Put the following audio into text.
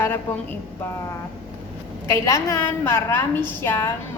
Para pong iba. Kailangan marami siyang